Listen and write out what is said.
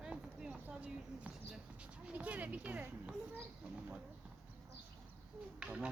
Ben zıplayamam. Sadece yürüdüm içinde. Bir kere, bir kere. Tamam hadi. Tamam.